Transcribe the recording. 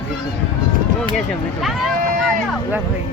શું કહે છે મિત્રો?